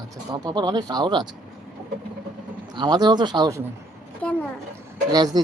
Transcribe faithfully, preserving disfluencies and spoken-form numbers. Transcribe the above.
আচ্ছা, তোমার পাপার অনেক সাহস আছে, আমাদের অত সাহস নেই। কেন? লেজ দিয়ে।